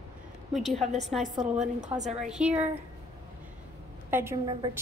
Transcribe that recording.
We do have this nice little linen closet right here. Bedroom number